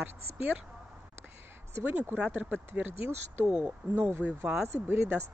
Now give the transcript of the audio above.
Артспер. Сегодня куратор подтвердил, что новые вазы были